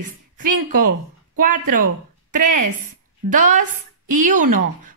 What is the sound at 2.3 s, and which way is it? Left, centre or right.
A woman's voice, right.